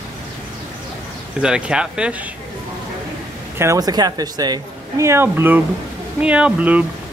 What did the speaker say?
Is that a catfish? Kenna, what's a catfish say? Meow bloob, meow bloob.